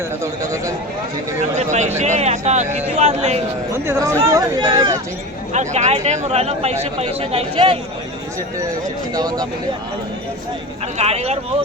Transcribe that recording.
थोडक्यात असेल. पैसे आता किती वाजले? अरे काय टाइम राहिला? पैसे पैसे जायचे. शेटची दावण दाखवली. अरे गाडीवर भाऊ.